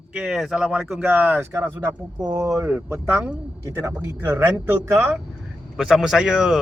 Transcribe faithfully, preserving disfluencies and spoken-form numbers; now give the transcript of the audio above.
Okay, Assalamualaikum guys. Sekarang sudah pukul petang. Kita nak pergi ke rental car bersama saya.